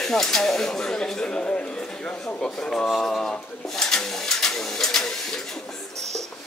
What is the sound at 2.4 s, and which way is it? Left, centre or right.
Speech, centre.